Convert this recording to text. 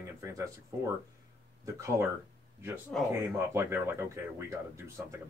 And Fantastic Four, the color just came up. Like they were like, okay, we got to do something.